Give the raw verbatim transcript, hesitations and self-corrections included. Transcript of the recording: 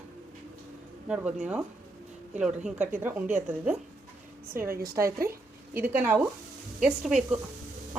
ನೋಡ್ಬೋದು ನೀವು. ಇಲ್ಲಿ ನೋಡ್ರಿ, ಹಿಂಗೆ ಕಟ್ಟಿದ್ರೆ ಉಂಡೆ ಆಗ್ತದೆ ಇದು. ಸೊ ಇವಾಗ ಇಷ್ಟ ಆಯ್ತು ರೀ. ಇದಕ್ಕೆ ನಾವು ಎಷ್ಟು ಬೇಕು.